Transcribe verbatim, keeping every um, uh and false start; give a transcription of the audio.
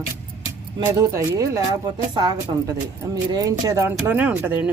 మెదుగుతాయి, లేకపోతే సాగుతుంటుంది. మీరు వేయించే దాంట్లోనే ఉంటుంది.